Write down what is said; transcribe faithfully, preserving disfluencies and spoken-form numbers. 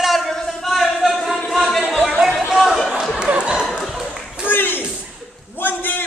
Out of here, there's a fire, there's no time to talk anymore. Let's go! Freeze! One game.